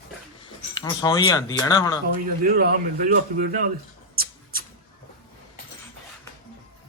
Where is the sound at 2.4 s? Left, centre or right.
Right.